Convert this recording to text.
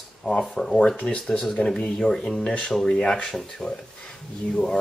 offer, or at least this is going to be your initial reaction to it. You